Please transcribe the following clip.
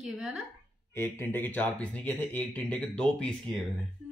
किए हुए है ना? एक टिंडे के 4 पीस नहीं किए थे, एक टिंडे के 2 पीस किए हुए थे।